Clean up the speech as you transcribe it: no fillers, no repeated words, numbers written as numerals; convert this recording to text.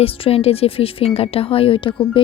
রেস্টুরেন্টে যে ফিশ ফিঙ্গারটা হয় ওইটা খুব।